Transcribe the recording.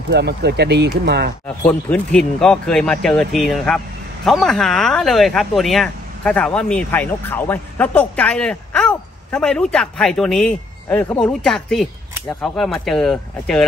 เพื่อมันเกิดจะดีขึ้นมาคนพื้นถิ่นก็เคยมาเจอทีนะครับเขามาหาเลยครับตัวนี้เขาถามว่ามีไผ่นกเขาไหมเราตกใจเลยเอ้าทำไมรู้จักไผ่ตัวนี้เขาบอกรู้จักสิแล้วเขาก็มาเจอ